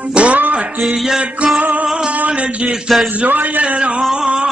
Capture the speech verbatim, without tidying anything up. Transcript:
Oh, ti je konë gjithë të zojera.